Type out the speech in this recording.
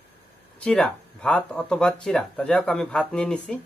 চিরা, ভাত অথবা চিরা। তা যাই হোক, আমি ভাত নিয়ে নিছি।